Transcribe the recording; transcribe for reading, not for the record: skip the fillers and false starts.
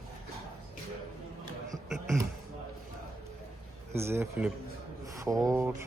Z Flip 4.